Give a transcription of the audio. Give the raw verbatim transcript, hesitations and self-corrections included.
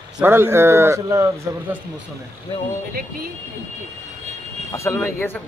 बहरहाल तो माशाअल्लाह ज़बरदस्त मौसम है। Milk tea, milk tea. असल में ये सब।